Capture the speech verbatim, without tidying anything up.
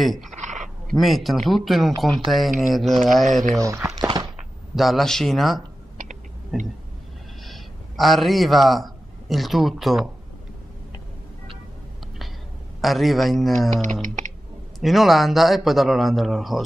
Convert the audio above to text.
Mettono tutto in un container aereo dalla Cina, arriva il tutto, arriva in, in Olanda e poi dall'Olanda alla cosa.